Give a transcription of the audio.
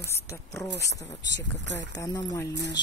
Просто вообще какая-то аномальная.